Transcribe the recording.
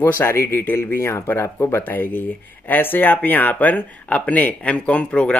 वो सारी डिटेल भी यहाँ पर आपको बताई गई है। ऐसे आप यहाँ पर अपने एमकॉम प्रोग्राम।